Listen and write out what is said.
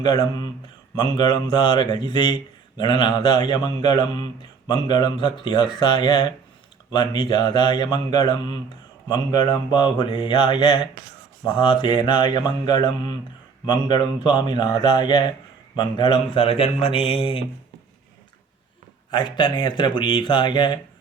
மங்களம். மங்களம் தாரகஜிதே கணநாதாய மங்களம். மங்களம் சக்திஹஸ்தாய வன்னிஜாதாய மங்களம். மங்களம் பாகுலேயாய மகாசேனாய மங்களம். மங்களம் சுவாமிநாதாய மங்களம் சரஜன்மனே. அஷ்டநேத்திரபுரீசாய.